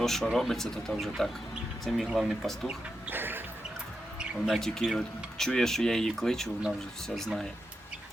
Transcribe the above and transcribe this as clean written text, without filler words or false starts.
То, що робиться, то вже так. Це мій головний пастух. Вона тільки от чує, що я її кличу, вона вже все знає.